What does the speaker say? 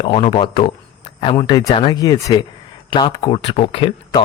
অনবদ্য, এমনটাই জানা গিয়েছে ক্লাব কর্তৃপক্ষের।